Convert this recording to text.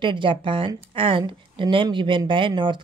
Japan and the name given by North.